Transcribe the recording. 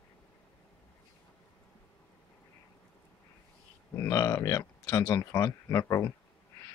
Yeah, turns on fine, no problem.